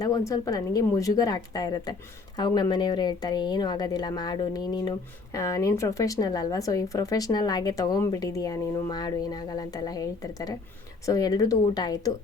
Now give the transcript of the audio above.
ಒಂದು ಸ್ವಲ್ಪ ನನಗೆ ಮುಜುಗರ ಆಗ್ತಾ ಇರುತ್ತೆ. ಆವಾಗ ನಮ್ಮ ಮನೆಯವರು ಹೇಳ್ತಾರೆ, ಏನೂ ಆಗೋದಿಲ್ಲ ಮಾಡು, ನೀನು ಪ್ರೊಫೆಷ್ನಲ್ ಅಲ್ವಾ, ಸೊ ಈ ಪ್ರೊಫೆಷ್ನಲ್ ಆಗೇ ತೊಗೊಂಬಿಟ್ಟಿದೀಯ ನೀನು, ಮಾಡು, ಏನಾಗಲ್ಲ ಅಂತೆಲ್ಲ ಹೇಳ್ತಿರ್ತಾರೆ. ಸೊ ಎಲ್ರದ್ದು ಊಟ ಆಯಿತು.